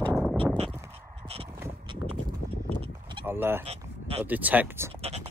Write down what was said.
I'll detect.